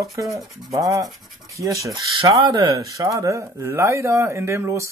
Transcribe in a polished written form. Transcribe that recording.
Bar Kirsche. Schade, schade. Leider in dem Los.